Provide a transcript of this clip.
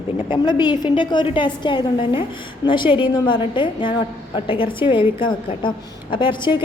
പിന്നെ ഇപ്പം നമ്മൾ ബീഫിന്റെ ഒക്കെ ഒരു ടേസ്റ്റ് ആയതുകൊണ്ട് തന്നെ എന്നാൽ ശരിയെന്നും പറഞ്ഞിട്ട് ഞാൻ ഒട്ടകിറച്ചി വേവിക്കാൻ വെക്കാം കേട്ടോ. അപ്പോൾ ഇറച്ചിയൊക്കെ.